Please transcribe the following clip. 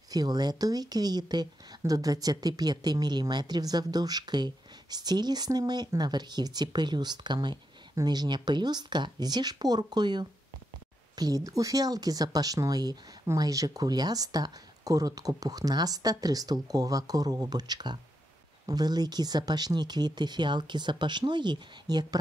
Фіолетові квіти до 25 мм завдовжки, з цілісними на верхівці пелюстками. Нижня пелюстка зі шпоркою. Плід у фіалки запашної майже куляста, короткопухнаста тристулкова коробочка. Великі запашні квіти фіалки запашної, як